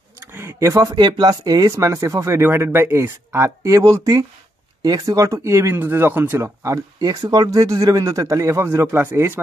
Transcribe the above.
F of a plus h minus f of a divided by h। আর এ বলতে x equal to এ বিন্দুতে যখন ছিল, আর x equal to যেহেতু zero বিন্দুতে, তাহলে f of zero plus h।